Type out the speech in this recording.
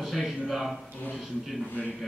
Conversation about autism didn't really go.